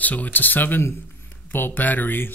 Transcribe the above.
So it's a 7-volt battery.